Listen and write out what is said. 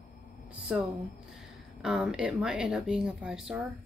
So it might end up being a 5-star.